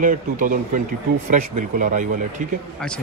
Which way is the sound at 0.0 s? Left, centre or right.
Right.